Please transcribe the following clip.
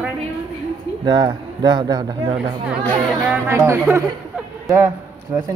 Udah. Udah, jelasin.